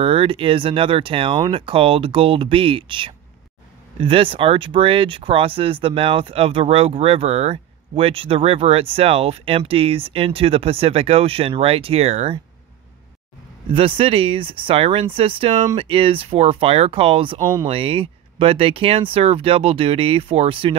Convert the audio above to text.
Is another town called Gold Beach. This arch bridge crosses the mouth of the Rogue River, which the river itself empties into the Pacific Ocean right here. The city's siren system is for fire calls only, but they can serve double duty for tsunami.